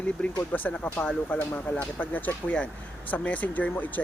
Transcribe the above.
Libreng code basta naka-follow ka lang, mga kalaki. Pag na-check mo yan, sa messenger mo, i-check.